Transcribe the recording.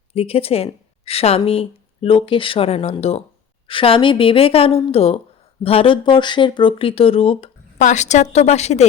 লিখেছেন স্বামী লোকেশ্বরানন্দ। স্বামী বিবেকানন্দ ভারতবর্ষের প্রকৃত রূপ পাশ্চাত্যবাসীদের।